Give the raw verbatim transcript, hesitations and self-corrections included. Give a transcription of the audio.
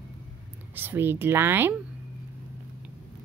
Sweet lime.